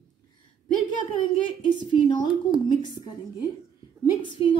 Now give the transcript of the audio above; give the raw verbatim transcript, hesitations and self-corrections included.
फिर क्या करेंगे, इस फिनॉल को मिक्स करेंगे। Mix phenol.